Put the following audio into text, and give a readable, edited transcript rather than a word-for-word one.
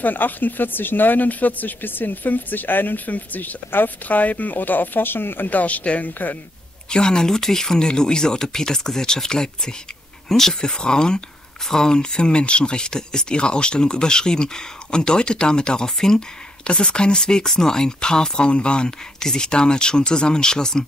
Von 48, 49 bis hin 50, 51 auftreiben oder erforschen und darstellen können. Johanna Ludwig von der Luise-Otto-Peters-Gesellschaft Leipzig. Menschen für Frauen, Frauen für Menschenrechte ist ihre Ausstellung überschrieben und deutet damit darauf hin, dass es keineswegs nur ein paar Frauen waren, die sich damals schon zusammenschlossen.